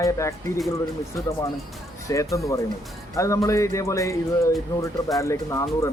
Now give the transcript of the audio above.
ബാക്ടീരിയകളുടെ ഒരു മിശ്രിതമാണ് സേത്ത് എന്ന് പറയുന്നത്. അത് നമ്മൾ ഇതേപോലെ 200 ലിറ്റർ ബാരലിലേക്ക് 400